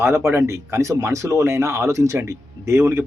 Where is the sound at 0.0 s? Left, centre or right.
Right.